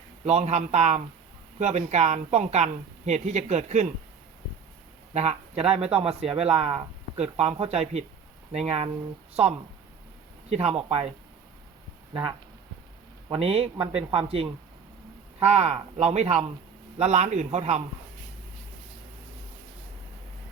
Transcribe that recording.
ลองทำตามเพื่อเป็นการป้องกันเหตุที่จะเกิดขึ้น นะฮะจะได้ไม่ต้องมาเสียเวลาเกิดความเข้าใจผิดในงานซ่อม ที่ทำออกไป นะฮะ วันนี้มันเป็นความจริง ถ้าเราไม่ทำและร้านอื่นเขาทำ